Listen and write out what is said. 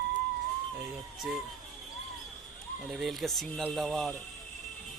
এই হচ্ছে মানে রেলকে সিগন্যাল দেওয়ার।